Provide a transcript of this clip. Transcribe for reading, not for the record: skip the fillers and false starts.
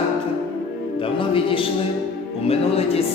Давно відійшли у минуле ті.